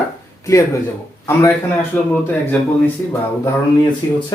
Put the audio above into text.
Clear হয়ে যাব। আমরা এখানে আসলে মূলত এক্সাম্পল নিয়েছি বা উদাহরণ নিয়েছি হচ্ছে।